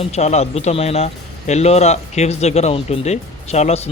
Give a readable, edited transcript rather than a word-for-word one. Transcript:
చాలా అద్భుతమైన ఎల్లోరా కేవ్స్ దగ్గర ఉంటుంది. చాలా.